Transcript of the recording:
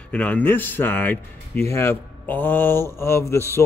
And on this side, you have all of the